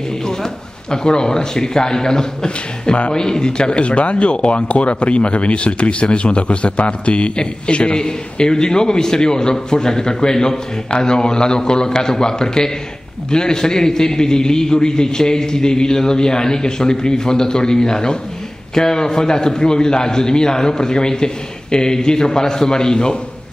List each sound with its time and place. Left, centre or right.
0.3 s a man's voice: left